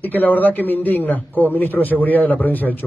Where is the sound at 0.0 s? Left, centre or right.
Left.